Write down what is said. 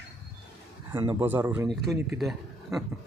На базар уже ніхто не піде.